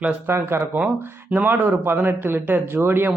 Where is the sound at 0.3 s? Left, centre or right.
Right.